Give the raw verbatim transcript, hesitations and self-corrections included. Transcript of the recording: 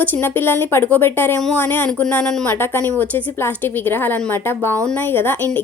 చిన్న పిల్లల్ని పడుకోబెట్టారేమో అని అనుకున్నాను అనమాట, కానీ ఇవి వచ్చేసి ప్లాస్టిక్ విగ్రహాలు అనమాట. బాగున్నాయి కదా. అండ్.